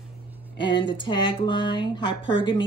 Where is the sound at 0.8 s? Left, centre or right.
Centre.